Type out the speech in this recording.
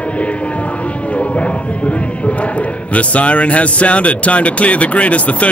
The siren has sounded. Time to clear the grid as the